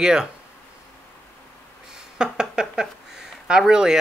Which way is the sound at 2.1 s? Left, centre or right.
Centre.